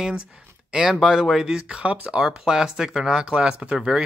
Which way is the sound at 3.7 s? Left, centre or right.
Centre.